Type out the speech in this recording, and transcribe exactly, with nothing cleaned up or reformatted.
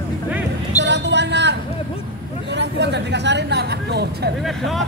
Itu orang tua nar. Itu orang tua jadi kasarin nar. Aduh.